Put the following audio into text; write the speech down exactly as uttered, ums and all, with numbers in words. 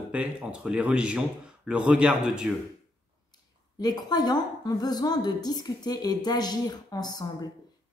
Paix entre les religions, le regard de Dieu. Les croyants ont besoin de discuter et d'agir ensemble.